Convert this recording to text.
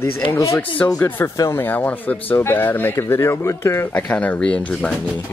These angles look so good for filming. I want to flip so bad and make a video, but I can't. I kind of re-injured my knee.